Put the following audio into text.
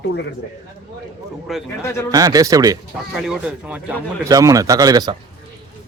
Taste எப்படி? தக்காளி ஓட்டு சும்மா ஜம்முன்னு. ஜம்முன்னு தக்காளி ரசம்.